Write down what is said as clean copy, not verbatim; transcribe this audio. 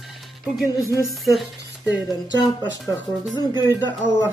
Bugün üzümü sizə tutub deyirəm, cənab baş prokuror, bizim göydə Allah.